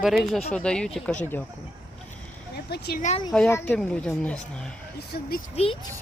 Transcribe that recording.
Бери вже, що дають, і каже дякую. Ми починали А як тим людям, не знаю. І собі свічку.